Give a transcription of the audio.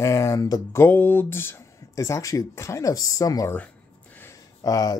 And the gold is actually kind of similar.